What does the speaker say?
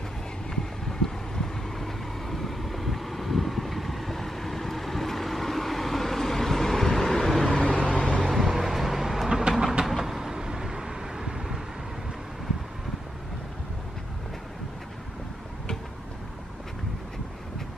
(no speech)